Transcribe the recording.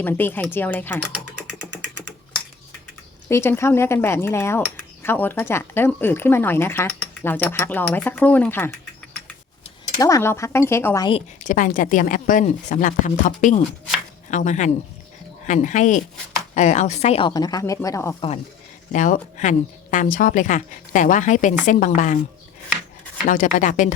เหมือนตีไข่เจียวเลยค่ะ ตีจนเข้าเนื้อกันแบบนี้แล้วข้าวโอ๊ตก็จะเริ่มอืดขึ้นมาหน่อยนะคะ เราจะพักรอไว้สักครู่นึงค่ะ ระหว่างรอพักแป้งเค้กเอาไว้เจ๊ปานจะเตรียมแอปเปิลสำหรับทำท็อปปิ้ง เอามาหั่น หั่นให้เอาไส้ออกก่อนนะคะ เม็ดเม็ดเอาออกก่อน แล้วหั่นตามชอบเลยค่ะ แต่ว่าให้เป็นเส้นบางๆ เราจะประดับเป็น